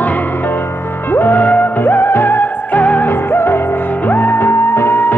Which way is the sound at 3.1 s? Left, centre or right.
Left.